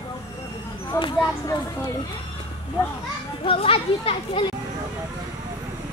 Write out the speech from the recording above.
हम जात रहो। भौआ जीता।